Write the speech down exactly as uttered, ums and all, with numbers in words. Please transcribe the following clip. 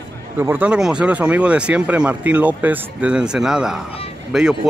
Reportando como siempre su amigo de siempre, Martín López, desde Ensenada, bello pueblo.